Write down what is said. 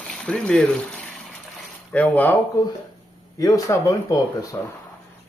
Primeiro é o álcool e o sabão em pó, pessoal.